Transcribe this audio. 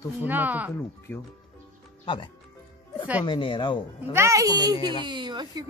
Formato No. pelucchio? Vabbè. Come nera, oh. Dai! Ma che